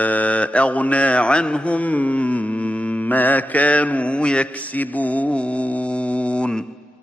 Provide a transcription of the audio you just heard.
أَغْنَىٰ عَنْهُم مَّا كَانُوا يَكْسِبُونَ.